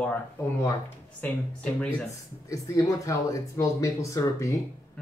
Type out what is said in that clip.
Eau Noire. Same reason. It's the Immortelle. It smells maple syrupy.